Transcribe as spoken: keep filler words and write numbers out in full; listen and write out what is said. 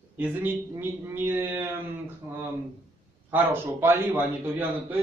Из-за не, не, не, э, хорошего полива они то вянут, то